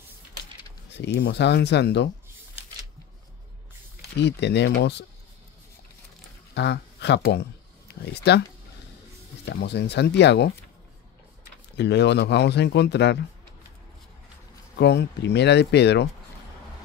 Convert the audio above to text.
Seguimos avanzando y tenemos a Japón. Ahí está. Estamos en Santiago. Y luego nos vamos a encontrar con Primera de Pedro.